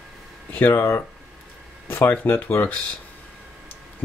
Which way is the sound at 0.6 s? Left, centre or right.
Left.